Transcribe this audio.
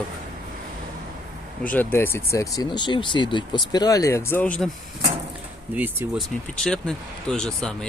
Вже 10 секцій ножів, всі йдуть по спіралі, як завжди. 208 підшипник, той же самий.